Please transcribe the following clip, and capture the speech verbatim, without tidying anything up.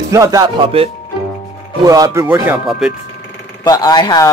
It's not that puppet. Well, I've been working on puppets, but I have.